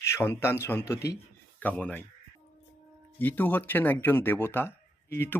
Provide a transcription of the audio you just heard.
সন্তান সন্ততি কামনায়। ইতু হচ্ছেন একজন দেবতা। ইতু।